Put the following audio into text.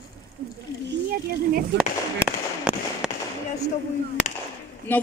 Нет, я заметки. Я чтобы. Но.